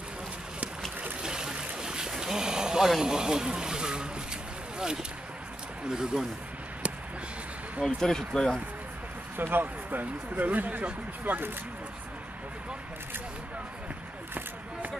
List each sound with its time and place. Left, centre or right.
1.2 s boat: centre
3.0 s speech: centre
5.9 s speech: centre
7.8 s speech: centre
9.4 s speech: right